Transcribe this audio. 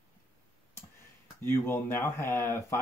You will now have